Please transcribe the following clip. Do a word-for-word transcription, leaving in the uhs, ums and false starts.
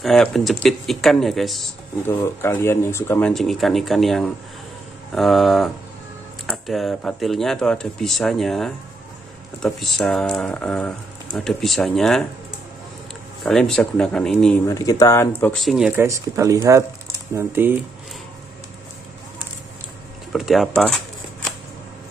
Kayak penjepit ikan ya guys. Untuk kalian yang suka mancing ikan-ikan yang uh, ada patilnya atau ada bisanya, atau bisa uh, ada bisanya, kalian bisa gunakan ini. Mari kita unboxing ya guys, kita lihat nanti seperti apa.